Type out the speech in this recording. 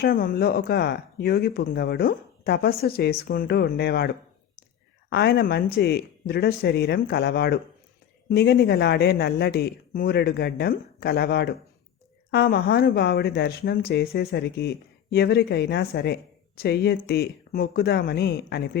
ఆశ్రమంలో ఒక యోగి పుంగవుడు తపస్సు చేసుకుంటూ ఉండేవాడు. ఆయన మంచి దృఢ శరీరం కలవాడు, నిగనిగలాడే నల్లటి మూరెడు గడ్డం కలవాడు. ఆ మహానుభావుడి దర్శనం చేసేసరికి ఎవరికైనా సరే చెయ్యెత్తి మొక్కుదామని అనిపి.